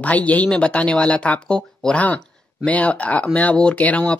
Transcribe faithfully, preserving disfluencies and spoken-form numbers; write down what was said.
भाई यही मैं बताने वाला था आपको। और हाँ, मैं मैं अब और कह रहा हूँ आप।